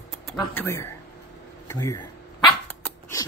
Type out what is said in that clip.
Come here. Come here.